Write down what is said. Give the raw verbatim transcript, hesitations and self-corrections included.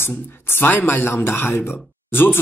zwei mal Lambda halbe.